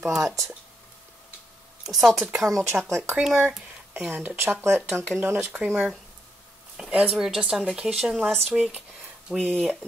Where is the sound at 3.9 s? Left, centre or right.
Right.